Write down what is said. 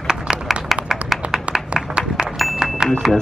Gracias.